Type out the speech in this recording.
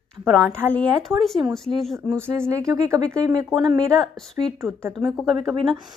पराठा लिया है, थोड़ी सी मूसली ली, क्योंकि कभी कभी मेरे को ना, मेरा स्वीट टूथ है तो मेरे को कभी कभी ना।